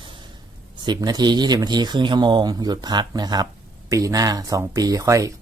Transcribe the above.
10 นาที 20 นาที ครึ่งชั่วโมง หยุดพักนะครับ ปีหน้า 2 ปีค่อย